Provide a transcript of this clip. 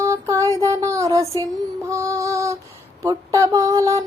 ಕಾಯ್ದ ನಾರಸಿಂಹ, ಪುಟ್ಟ ಬಾಲ.